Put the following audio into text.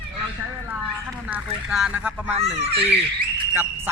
เราใช้เวลาพัฒนาโครงการนะครับประมาณ 1 ปีกับ